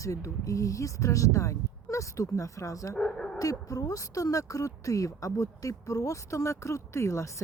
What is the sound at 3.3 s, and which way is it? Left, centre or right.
Speech, left.